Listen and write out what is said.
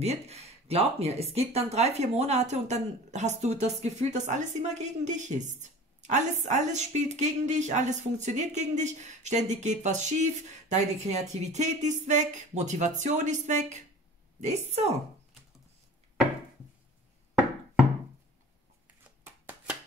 Wird. Glaub mir, es geht dann 3, 4 Monate und dann hast du das Gefühl, dass alles immer gegen dich ist. Alles spielt gegen dich, alles funktioniert gegen dich, ständig geht was schief, deine Kreativität ist weg, Motivation ist weg. Ist so.